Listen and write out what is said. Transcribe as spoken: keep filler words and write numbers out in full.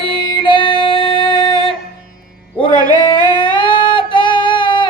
उरले.